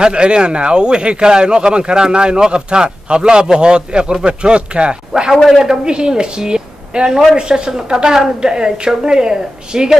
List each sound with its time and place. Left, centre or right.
0.0 s speech: right
5.6 s a woman's voice: right